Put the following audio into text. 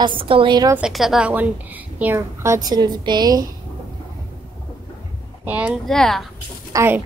Escalators, except that one near Hudson's Bay. And yeah, I